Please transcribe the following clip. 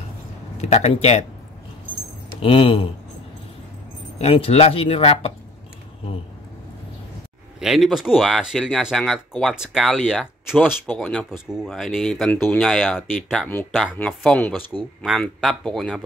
Kita kencet. Yang jelas ini rapet. Ya ini bosku, hasilnya sangat kuat sekali ya. Jos pokoknya bosku. Nah, ini tentunya ya tidak mudah ngefong bosku. Mantap pokoknya.